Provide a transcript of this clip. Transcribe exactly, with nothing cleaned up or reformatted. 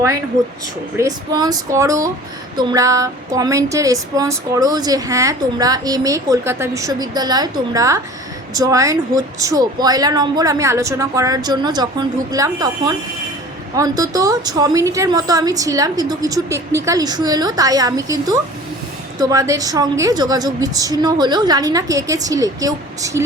Join হচ্ছ, response করো। তোমরা কমেন্টে রেসপন্স করো যে হ্যাঁ, তোমরা এম এ কলকাতা বিশ্ববিদ্যালয় তোমরা জয়েন হচ্ছ। পয়লা নম্বর আমি আলোচনা করার জন্য যখন ঢুকলাম, তখন অন্তত ছ মিনিটের মতো আমি ছিলাম, কিন্তু কিছু টেকনিক্যাল ইস্যু এলো, তাই আমি কিন্তু তোমাদের সঙ্গে যোগাযোগ বিচ্ছিন্ন হলো। জানি না কে কে ছিলে, কেউ ছিলে।